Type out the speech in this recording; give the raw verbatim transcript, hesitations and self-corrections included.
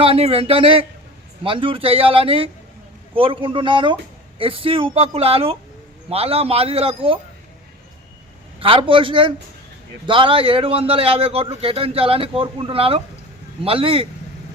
రుణాన్ని వెంటనే మంజూరు చేయాలని కోరుకుంటున్నాను. ఎస్సీ ఉపకులాలు మాలా మాదిగలకు కార్పొరేషన్ ద్వారా ఏడు వందల యాభై కోట్లు కేటాయించాలని కోరుకుంటున్నాను. మళ్ళీ.